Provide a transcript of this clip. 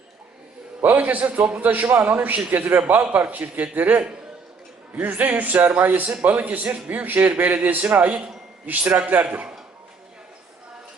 Balıkesir Toplu Taşıma Anonim Şirketi ve Balpark şirketleri %100 sermayesi Balıkesir Büyükşehir Belediyesi'ne ait iştiraklerdir.